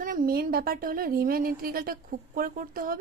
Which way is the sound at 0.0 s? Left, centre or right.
Right.